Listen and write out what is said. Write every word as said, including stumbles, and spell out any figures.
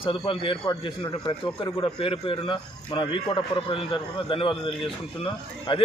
సదుపాయాలు ఏర్పాటు చేసినటువంటి ప్రతి ఒక్కరు కూడా పేరు పేరున మన వీకోట పుర ప్రజల తరఫున ధన్యవాదాలు తెలియజేసుకుంటున్నాం. అదే.